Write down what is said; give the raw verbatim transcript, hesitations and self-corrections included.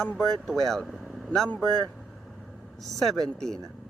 Number twelve, number seventeen.